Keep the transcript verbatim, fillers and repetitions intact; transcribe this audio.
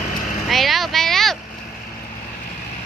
ไปแล้วไปแล้ว